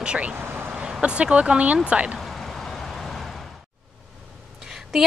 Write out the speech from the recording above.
Let's take a look on the inside. The